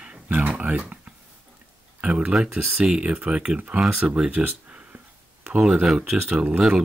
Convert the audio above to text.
Now I would like to see if I could possibly just pull it out just a little.